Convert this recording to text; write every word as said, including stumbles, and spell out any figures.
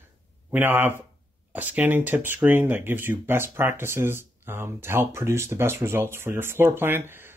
We now have a scanning tip screen that gives you best practices um, to help produce the best results for your floor plan.